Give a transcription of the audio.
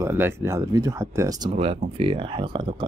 Like لهذا الفيديو حتى أستمر وياكم في الحلقات القادمة.